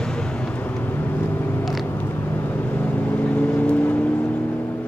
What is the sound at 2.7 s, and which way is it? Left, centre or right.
Vehicle, left.